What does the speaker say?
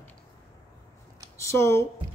So